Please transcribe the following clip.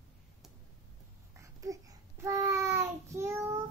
Bye. You.